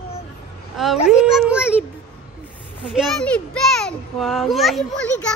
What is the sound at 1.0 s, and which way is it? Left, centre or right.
Speech, centre.